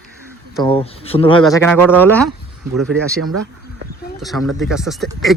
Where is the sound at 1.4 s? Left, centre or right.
Centre.